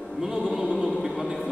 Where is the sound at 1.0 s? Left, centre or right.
Centre.